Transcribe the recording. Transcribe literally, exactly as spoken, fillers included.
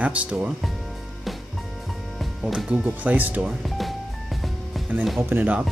App Store or the Google Play Store and then open it up.